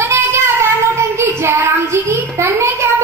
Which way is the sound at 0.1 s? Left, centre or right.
Right.